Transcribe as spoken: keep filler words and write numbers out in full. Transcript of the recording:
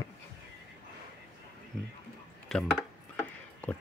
Trầm.